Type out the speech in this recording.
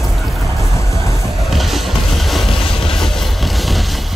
(no speech)